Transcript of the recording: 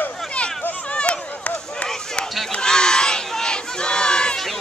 Tackle made by number 400, Joe.